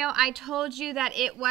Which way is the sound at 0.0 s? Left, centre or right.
Centre.